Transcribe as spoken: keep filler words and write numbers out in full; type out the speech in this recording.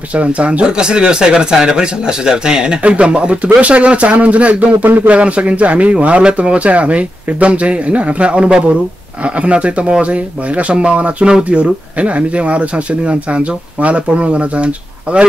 अपेक्षा गर्न चाहन्छु। कसैले व्यवसाय गर्न चाहेर पनि सल्लाह सुझाव चाहिँ हैन एकदम अब त्यो व्यवसाय गर्न चाहनुहुन्छ भने एकदम ओपनली कुरा गर्न सकिन्छ। हामी उहाँहरूलाई तपाईँको चाहिँ हामी एकदम चाहिँ हैन आफ्ना अनुभवहरू, आफ्ना चाहिँ तपाईँको चाहिँ भएका सम्भावना, चुनौतीहरू हैन हामी चाहिँ उहाँहरूसँग सेयरिङ गर्न चाहन्छौँ, उहाँहरूलाई प्रमोट गर्न चाहन्छौँ। अगाडि।